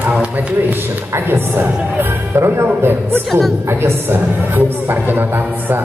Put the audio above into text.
Motivation, Одесса. Royal Dance School, Одесса. Клуб спортивного танца.